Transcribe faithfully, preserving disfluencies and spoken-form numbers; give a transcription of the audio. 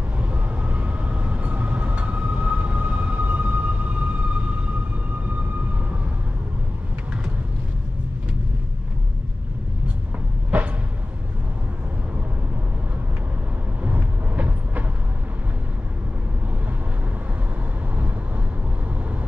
(no speech)